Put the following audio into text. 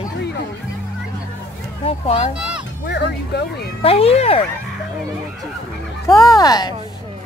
Where are you going? How far? Where are you going? Right here. Gosh.